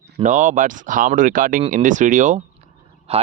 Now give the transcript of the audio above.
No birds harmed recording in this video. Hi.